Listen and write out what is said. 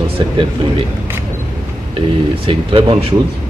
Le secteur privé. Et c'est une très bonne chose.